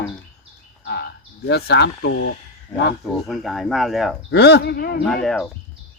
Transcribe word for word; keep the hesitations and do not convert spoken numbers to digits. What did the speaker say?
อ่าเดี๋ยวสามตัว สามตัวเพิ่นก็ให้มาแล้ว เฮ้อ มาแล้ว